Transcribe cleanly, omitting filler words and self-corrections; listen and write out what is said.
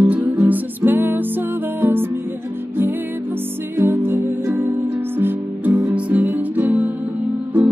Du bist das Beste, was mir je passiert ist. Wenn du's nicht glaubst.